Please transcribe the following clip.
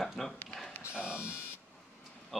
No.